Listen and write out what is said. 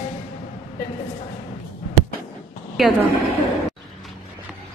किया था।